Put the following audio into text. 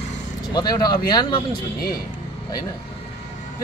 म त एउटा अभियानमा पनि छु नि, होइन?